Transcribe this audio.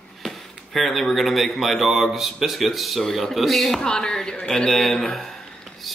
Apparently we're gonna make my dog's biscuits, so we got this. Me and Connor are doing it. And then